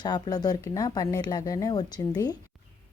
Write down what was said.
షాప్లో దొరికిన పన్నీర్ లాగానే వచ్చింది.